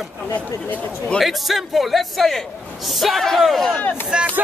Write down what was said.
It's simple. Let's say it. Sack 'em!